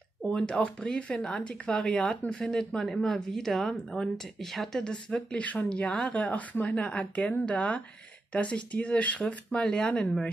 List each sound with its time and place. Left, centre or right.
0.3 s speech: centre
4.8 s speech: centre